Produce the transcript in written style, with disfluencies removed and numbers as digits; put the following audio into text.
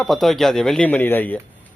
பற்ற வைக்காதீங்க, வெல்டிங் பண்ணிடாதீங்க.